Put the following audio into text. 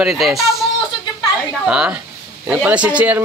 Marites? Umuusog yung panty ko. Ha? Yan pala si Chairman.